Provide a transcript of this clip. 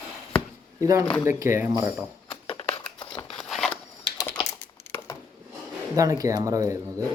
ഇതാണ് ഇതിന്റെ ക്യാമറ കേട്ടോ. ഇതാണ് ക്യാമറ വരുന്നത്.